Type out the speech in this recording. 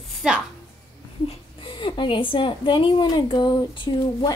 Okay, so then you want to go to what